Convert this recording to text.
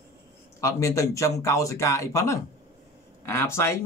អត់មានទៅចិញ្ចឹមកោសិកាអីផងហ្នឹងអាផ្សែង។